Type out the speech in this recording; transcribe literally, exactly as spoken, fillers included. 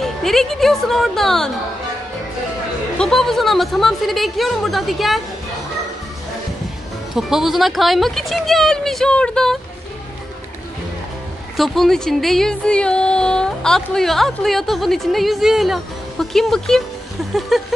Nereye gidiyorsun oradan? Top havuzuna mı? Tamam, seni bekliyorum burada, hadi gel. Top havuzuna kaymak için gelmiş orada. Topun içinde yüzüyor. Atlıyor atlıyor, topun içinde yüzüyor Ela. Bakayım bakayım.